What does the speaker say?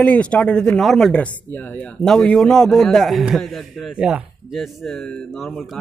You started with the normal dress. Yeah. Now you know about the that dress. Yeah. Just normal.